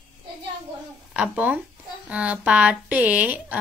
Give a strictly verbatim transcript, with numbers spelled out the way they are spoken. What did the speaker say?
അപ്പോൾ part A.